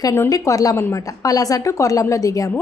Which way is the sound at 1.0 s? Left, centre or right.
Left.